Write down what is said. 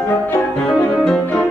(no speech)